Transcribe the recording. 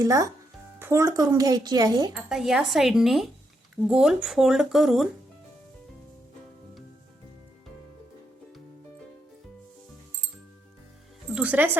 हिला फोल्ड करून घ्यायची आहे. आता या साईडने गोल फोल्ड करून दुसऱ्या.